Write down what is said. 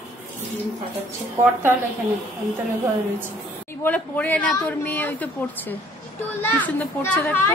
ডিম ফাটাচ্ছে। কর তাহলে এখানে, আমি তাহলে ঘরে রয়েছি। এই বলে পড়ে না তোর মেয়ে, ওই তো পড়ছে, কি সুন্দর পড়ছে দেখো।